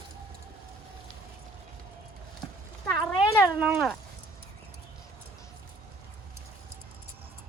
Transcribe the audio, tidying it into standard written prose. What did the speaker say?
തറയിലിടണം.